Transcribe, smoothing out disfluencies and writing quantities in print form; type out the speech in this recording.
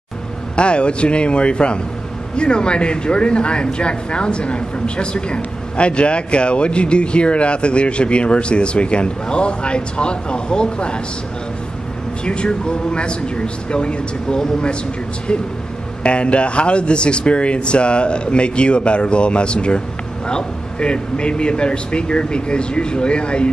Hi, what's your name? Where are you from? You know my name, Jordan. I am Jack Fownes, and I'm from Chester County. Hi, Jack. What did you do here at Athlete Leadership University this weekend? Well, I taught a whole class of future Global Messengers going into Global Messenger 2. And how did this experience make you a better Global Messenger? Well, it made me a better speaker because usually I